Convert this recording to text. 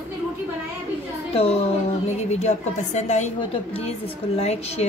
तो मेरी वीडियो आपको पसंद आई हो तो प्लीज़ इसको लाइक, शेयर।